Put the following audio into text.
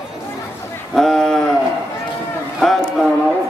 Aad baana u.